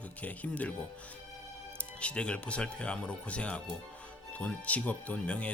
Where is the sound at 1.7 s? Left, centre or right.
Left.